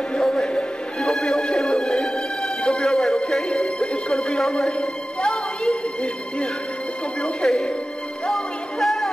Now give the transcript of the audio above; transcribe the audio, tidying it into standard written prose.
Be all right. You're gonna be okay, little man. You're gonna be all right, okay? It's gonna be all right. Joey. Yeah, it's gonna be okay. Joey, it hurts.